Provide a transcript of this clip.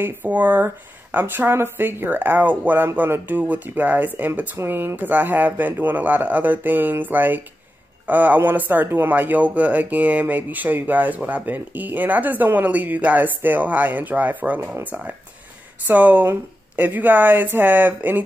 For. I'm trying to figure out what I'm going to do with you guys in between, because I have been doing a lot of other things. Like, I want to start doing my yoga again, maybe show you guys what I've been eating. I just don't want to leave you guys still high and dry for a long time. So if you guys have any